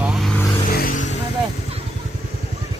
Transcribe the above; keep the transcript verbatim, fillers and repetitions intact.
Bye.